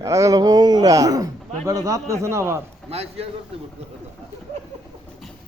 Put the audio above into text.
বেটা যাচ্ছে না আবার।